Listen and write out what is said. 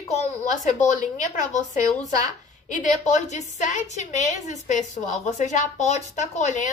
Com uma cebolinha para você usar. E depois de 7 meses, pessoal, você já pode estar colhendo.